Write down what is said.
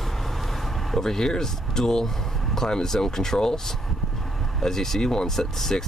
Over here is dual climate zone controls. As you see, one set to 6